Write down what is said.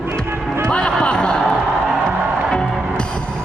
Palakpakan!